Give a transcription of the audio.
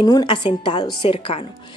En un asentado cercano.